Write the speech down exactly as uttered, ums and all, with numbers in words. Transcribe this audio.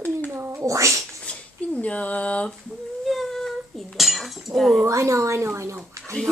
You know. You know. You know. You know. Oh, I know, I know, I know. I know.